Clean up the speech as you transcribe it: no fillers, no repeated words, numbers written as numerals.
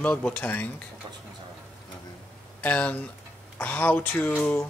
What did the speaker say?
Milkbot tank and how to